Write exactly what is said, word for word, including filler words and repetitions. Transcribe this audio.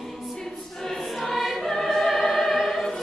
Since first I met.